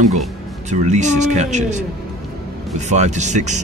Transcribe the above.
Jungle to release his catches. With 5 to 6